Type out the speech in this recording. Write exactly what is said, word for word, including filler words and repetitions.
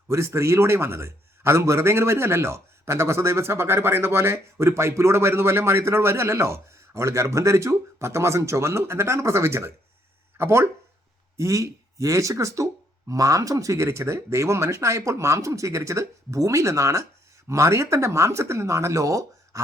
ഒരു സ്ത്രീയിലൂടെ വന്നത്. അതും വെറുതെ ഇങ്ങനെ വരികയല്ലല്ലോ. പെന്തക്കോസ്ത ദൈവസഭക്കാർ പറയുന്ന പോലെ ഒരു പൈപ്പിലൂടെ വരുന്ന പോലെ മറിയത്തിലൂടെ വരികയല്ലല്ലോ. അവൾ ഗർഭം ധരിച്ചു, പത്ത് മാസം ചുമന്നു, എന്നിട്ടാണ് പ്രസവിച്ചത്. അപ്പോൾ ഈ യേശുക്രിസ്തു മാംസം സ്വീകരിച്ചത്, ദൈവം മനുഷ്യനായപ്പോൾ മാംസം സ്വീകരിച്ചത് ഭൂമിയിൽ നിന്നാണ്, മറിയത്തിന്റെ മാംസത്തിൽ നിന്നാണല്ലോ.